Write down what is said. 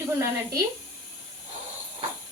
ఉన్నానండి.